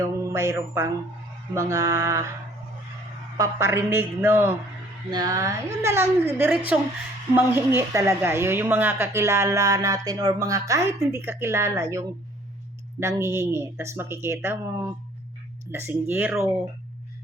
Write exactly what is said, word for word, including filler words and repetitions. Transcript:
Yung mayroon pang mga paparinig, no, na yun na lang, diretsong manghingi talaga. Yun, yung mga kakilala natin or mga kahit hindi kakilala, yung nanghihingi. Tapos makikita mo, lasinggero.